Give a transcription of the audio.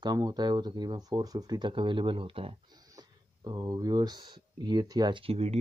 कम होता है, वो तकरीबन 450 तक अवेलेबल होता है। तो व्यूअर्स, ये थी आज की वीडियो।